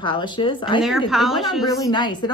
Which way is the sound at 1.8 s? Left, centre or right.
Centre.